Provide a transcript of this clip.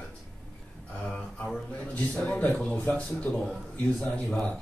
実際問題、この FLUXwood のユーザーには。